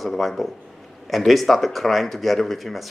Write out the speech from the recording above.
Of the Bible. And they started crying together with him as